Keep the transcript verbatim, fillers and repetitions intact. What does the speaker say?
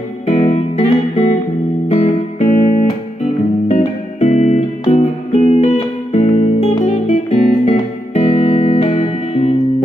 (no speech)